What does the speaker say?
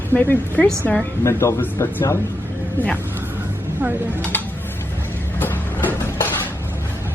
Maybe Pilsner. Miodowy specjal? Nie. Ojej.